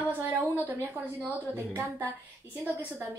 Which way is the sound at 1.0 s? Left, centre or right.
Right.